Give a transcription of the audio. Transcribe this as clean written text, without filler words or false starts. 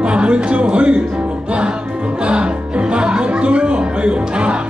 もう一丁、はい。おっぱ、おっぱ、おっぱ、もっと、はい、おっぱ。